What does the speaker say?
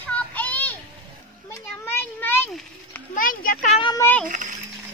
ឈប់អីមិញអាមិញមិញមិញយកកង់មកមិញ។